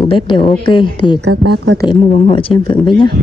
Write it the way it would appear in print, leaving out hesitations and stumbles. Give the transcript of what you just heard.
Bếp đều ok thì các bác có thể mua ủng hộ cho em Phượng với nhé.